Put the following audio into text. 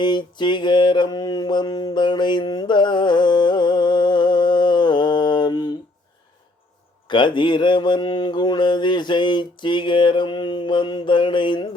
சிகரம் வந்தணைந்தான். கதிரவன் குணதிசை சிகரம் வந்தணைந்தான்.